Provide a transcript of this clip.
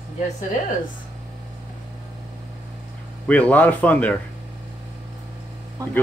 Yes, it is. We had a lot of fun there.